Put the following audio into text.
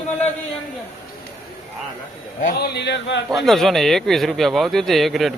1521 રૂપિયા ભાવ થયો છે. એક ગ્રેડ.